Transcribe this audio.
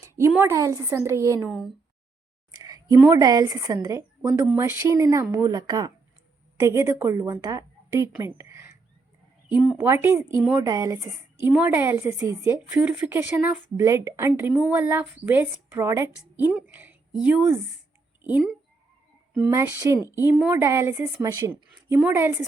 Haemodialysis ಅಂದರೆ ಏನು? Haemodialysis ಅಂದರೆ ಒಂದು ಮಷೀನಿನ ಮೂಲಕ ತೆಗೆದುಕೊಳ್ಳುವಂಥ treatment. What is hemodialysis? Hemodialysis is a purification of blood and removal of waste products in use in machine, hemodialysis machine. Hemodialysis.